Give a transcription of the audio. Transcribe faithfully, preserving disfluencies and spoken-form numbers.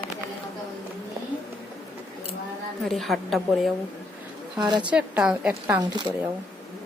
আর এই হারটা পরে যাবো। হার আছে একটা, একটা আংটি পরে যাবো।